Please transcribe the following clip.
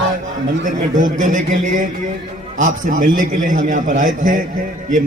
मंदिर में ढोक देने के लिए, आपसे मिलने के लिए हम यहाँ पर आए थे। ये।